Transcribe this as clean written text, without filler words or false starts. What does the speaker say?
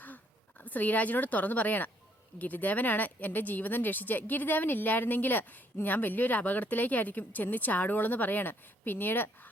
ശ്രീരാജിനോട് തുറന്നു പറയണം, ഗിരിദേവനാണ് എന്റെ ജീവിതം രക്ഷിച്ചത്. ഗിരിദേവൻ ഇല്ലായിരുന്നെങ്കിൽ ഞാൻ വലിയൊരു അപകടത്തിലേക്കായിരിക്കും ചെന്ന് ചാടുവോളെന്ന് പറയാണ്. പിന്നീട്